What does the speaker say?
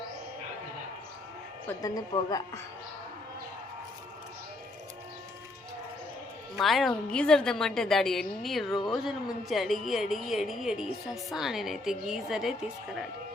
పొద్దున్నే పొగ. మా ఆయన ఒక గీజర్ తెమ్మంటే దాడి ఎన్ని రోజుల ముంచి అడిగి అడిగి అడిగి అడిగి సస్సాను నేనైతే గీజరే తీసుకురాడు.